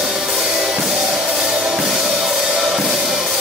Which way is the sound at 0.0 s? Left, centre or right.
Centre.